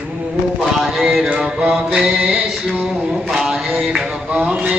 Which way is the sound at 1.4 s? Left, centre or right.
Centre.